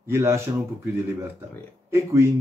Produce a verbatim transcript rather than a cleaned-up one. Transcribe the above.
Gli lasciano un po' più di libertà. E quindi